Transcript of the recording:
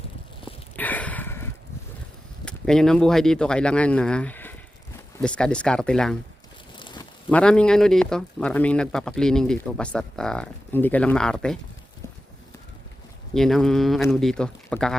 Ganyan ang buhay dito, kailangan na diskarte lang. Maraming ano dito, maraming nagpapa-cleaning dito basta't hindi ka lang maarte. Yan ang ano dito, pagkaka.